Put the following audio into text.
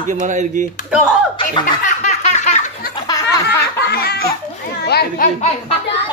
Irgi mana Irgi? Irgi.